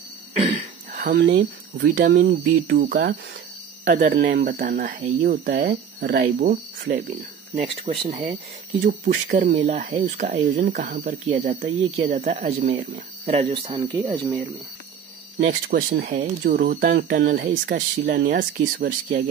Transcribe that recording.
हमने vitamin B2 का other name बताना है, ये होता है riboflavin. Next question है कि जो पुष्कर मेला है उसका आयोजन कहाँ पर किया जाता है? ये किया जाता है अजमेर में, राजस्थान के अजमेर में। नेक्स्ट क्वेश्चन है जो रोहतांग टनल है इसका शिलान्यास किस वर्ष किया गया?